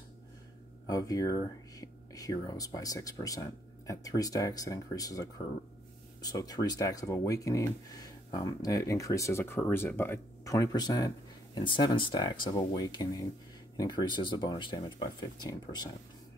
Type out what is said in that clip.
of your heroes by 6%. At 3 stacks, it increases a crit. So 3 stacks of Awakening, it increases a crit resist by 20%, and 7 stacks of Awakening, it increases the bonus damage by 15%.